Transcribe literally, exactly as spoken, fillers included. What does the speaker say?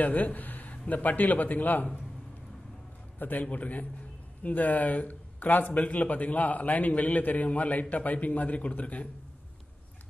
இந்த பட்டியில் பார்த்தீங்களா தையல் போட்டிருக்கேன். இந்த கிராஸ் பெல்ட்டில் பார்த்தீங்களா லைனிங் வெளியில் தெரியுற மாதிரி லைட்டாக பைப்பிங் மாதிரி கொடுத்துருக்கேன்.